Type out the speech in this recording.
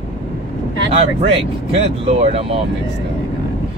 That's brick. Good Lord, I'm all mixed up.